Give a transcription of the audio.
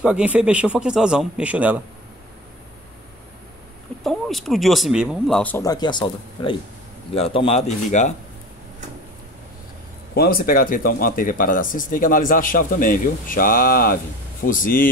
Alguém fez, mexeu, foi aqui a televisão, mexeu nela. Então explodiu assim mesmo. Vamos lá, vou soldar aqui a solda. Peraí. Ligar a tomada, desligar. Quando você pegar uma TV parada assim, você tem que analisar a chave também, viu? Chave, fusível.